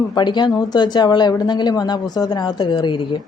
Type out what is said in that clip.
പഠിക്കാൻ നൂത്ത് വെച്ചാൽ അവൾ എവിടുന്നെങ്കിലും വന്നാൽ പുസ്തകത്തിനകത്ത് കയറിയിരിക്കും.